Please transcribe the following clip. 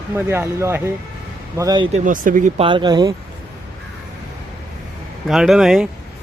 मध्ये आलेलो आहे. बघा, इथे मस्तपैकी पार्क आहे, गार्डन आहे.